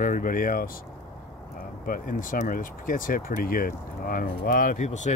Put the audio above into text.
Everybody else. But in the summer, this gets hit pretty good. I know a lot of people say